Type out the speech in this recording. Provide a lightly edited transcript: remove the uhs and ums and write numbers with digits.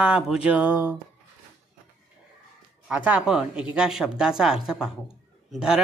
भुज. आता आपण एकेका शब्दाचा अर्थ पाहू. धरण.